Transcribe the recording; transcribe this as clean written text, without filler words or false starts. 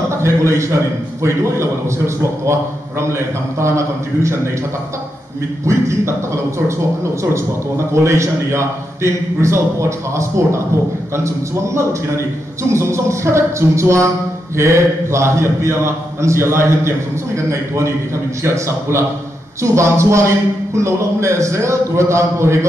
Tak he college hianin voi luai lo lo ser chuak to ram le hnam tana contribution nei tha tak tak mit puitling tak tak lo chor chuak an lo chor chhuah to na college ani a. Tin result pawh tha, sport ah pawh kan chung chuang mal thin ani. Chung zawng zawng hre vek chung chuan he hla hi a piang a, an zia lai hian tiang zawng zawng hi kan ngaihtuah ani tih kha min hriat sak bula. Chuvang chuanin hun lo la awm leh zel tur atan pawh he.